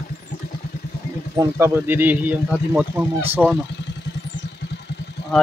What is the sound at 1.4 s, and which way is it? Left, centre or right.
Speech, centre.